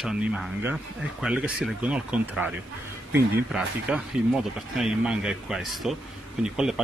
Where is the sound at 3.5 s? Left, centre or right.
Centre.